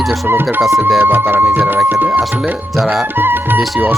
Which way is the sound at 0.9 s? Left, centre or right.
Right.